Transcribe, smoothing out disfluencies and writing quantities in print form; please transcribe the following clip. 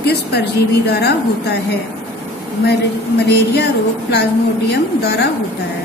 किस परजीवी द्वारा होता है? मलेरिया रोग प्लाज्मोडियम द्वारा होता है।